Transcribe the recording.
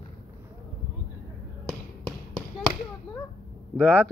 Я еще одна? Да.